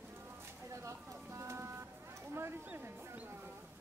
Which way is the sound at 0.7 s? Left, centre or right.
Right.